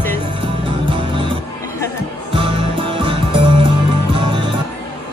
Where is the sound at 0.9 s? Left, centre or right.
Centre.